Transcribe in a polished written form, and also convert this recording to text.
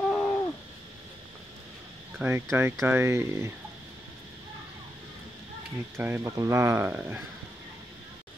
ໄກ່ ໄກ່ ໄກ່ ມີໄກ່ບັກຫຼາຍ.